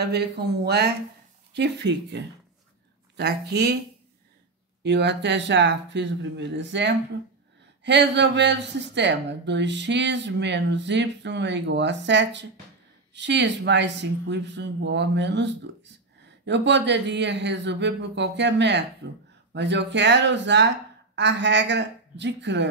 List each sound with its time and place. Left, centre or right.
0.0 s speech: right
4.8 s speech: right